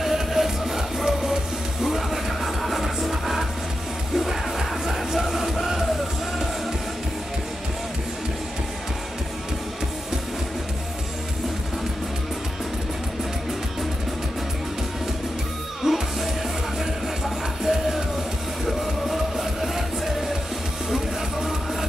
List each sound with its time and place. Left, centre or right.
0.0 s music: centre
15.8 s music: centre
17.6 s music: centre
18.7 s music: centre
20.9 s music: centre